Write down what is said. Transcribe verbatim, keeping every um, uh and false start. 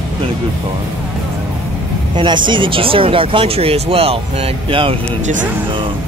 It's been a good car. And I see that you served our country as well. And I Yeah, I was in, just, in uh,